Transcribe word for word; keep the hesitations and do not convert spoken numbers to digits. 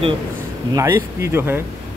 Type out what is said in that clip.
जो नाइफ की जो है।